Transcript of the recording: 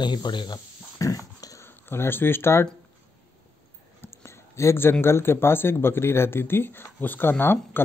नहीं पड़ेगा। तो let's we start. एक जंगल के पास एक बकरी रहती थी, उसका नाम।